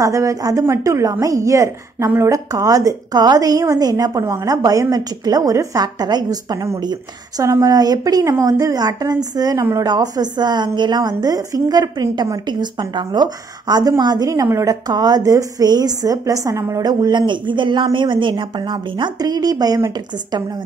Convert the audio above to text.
அது மட்டும் இல்லாமல் இயர், நம்மளோட காதையும் வந்து என்ன பண்ணுவாங்கன்னா பயோமெட்ரிக்கில் ஒரு ஃபேக்டராக யூஸ் பண்ண முடியும். ஸோ நம்ம எப்படி நம்ம வந்து அட்டண்டன்ஸு, நம்மளோட ஆஃபீஸு அங்கெல்லாம் வந்து ஃபிங்கர் பிரிண்ட்டை மட்டும் யூஸ் பண்ணுறாங்களோ அது மாதிரி நம்மளோட காது, ஃபேஸு ப்ளஸ் நம்மளோட உள்ளங்கை இதெல்லாமே வந்து என்ன பண்ணலாம் அப்படின்னா 3D biometric சிஸ்டமில்.